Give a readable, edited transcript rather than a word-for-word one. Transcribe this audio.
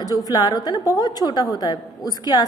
जो फ्लावर होता है ना बहुत छोटा होता है, उसके।